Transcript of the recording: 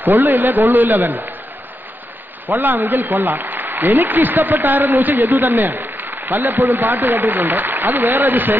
കൊള്ളില്ല കൊള്ളില്ല തന്നെ, കൊള്ളാമെങ്കിൽ കൊള്ളാം. എനിക്കിഷ്ടപ്പെട്ടാരെന്ന് വെച്ചാൽ യദു തന്നെയാണ്. വല്ലപ്പോഴും പാട്ട് കേട്ടിട്ടുണ്ട്, അത് വേറെ വിഷയം.